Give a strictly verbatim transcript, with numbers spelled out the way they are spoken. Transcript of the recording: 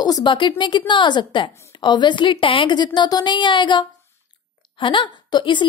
उस बकेट में कितना आ सकता है? ऑब्वियसली टैंक जितना तो नहीं आएगा, है ना? तो इसलिए।